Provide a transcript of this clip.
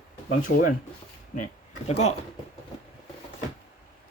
วางโชว์กัน นี่แล้วก็